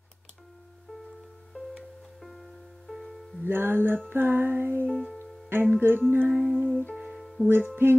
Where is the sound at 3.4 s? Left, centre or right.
Right.